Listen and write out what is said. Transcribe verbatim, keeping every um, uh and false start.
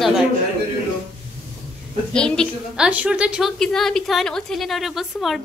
Da var. Görüyorum. İndik. Aa, şurada çok güzel bir tane otelin arabası var.